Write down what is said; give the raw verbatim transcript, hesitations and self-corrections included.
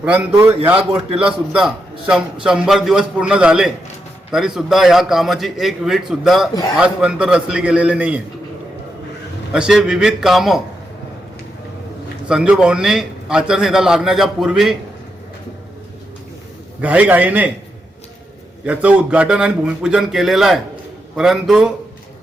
परंतु ह्या गोष्टीला सुद्धा शं शंभर दिवस पूर्ण झाले तरी सुद्धा ह्या कामाची एक वीट सुद्धा आजपर्यंत रचली गेलेली नाही आहे. असे विविध कामं संजू भाऊंनी आचारसंहिता लागण्याच्या पूर्वी घाईघाईने याचं उद्घाटन आणि भूमिपूजन केलेलं आहे, परंतु.